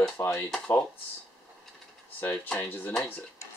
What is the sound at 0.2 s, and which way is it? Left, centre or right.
Speech, left.